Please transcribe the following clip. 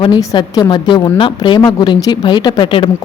అవని సత్య మధ్య ఉన్న ప్రేమ గురించి బయట పెట్టడం.